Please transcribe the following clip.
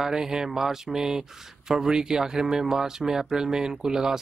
रहे हैं मार्च में, फरवरी के आखिर में, मार्च में, अप्रैल में इनको लगा।